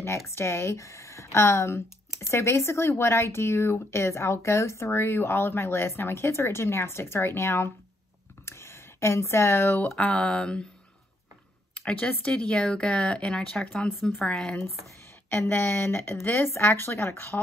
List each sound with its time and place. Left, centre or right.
0.4 s speech: left
8.5 s a sound: left
9.9 s speech: centre
11.7 s speech: centre
15.2 s speech: left